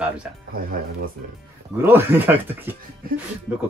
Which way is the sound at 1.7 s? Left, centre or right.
Centre.